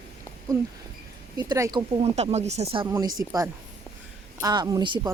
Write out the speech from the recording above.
I-try kong pumunta mag-isa sa municipal. Municipal.